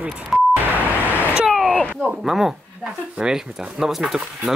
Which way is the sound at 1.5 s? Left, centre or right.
Centre.